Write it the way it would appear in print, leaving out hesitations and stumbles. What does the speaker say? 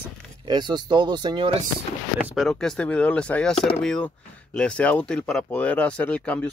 Eso es todo, señores. Espero que este video les haya servido, les sea útil para poder hacer el cambio.